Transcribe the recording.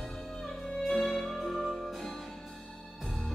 (no speech)